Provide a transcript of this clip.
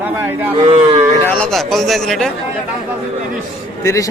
এটা আলাদা। কত চাইছেন এটা? 30।